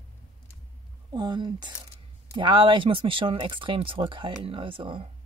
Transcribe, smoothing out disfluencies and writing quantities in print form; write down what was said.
Und ja, aber ich muss mich schon extrem zurückhalten. Also.